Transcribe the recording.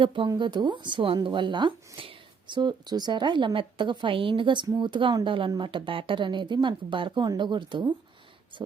పొంగదు. So అందువల్ల so చూసారా, ఇలా మెత్తగా ఫైన్గా స్మూత్గా ఉండాలన్నమాట బ్యాటర్ అనేది, మనకు బరక ఉండకూడదు. సో